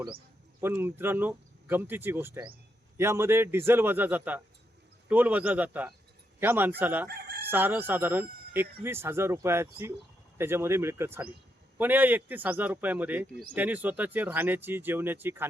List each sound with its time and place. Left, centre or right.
0.6 s speech: centre
7.1 s chicken: right
7.4 s speech: centre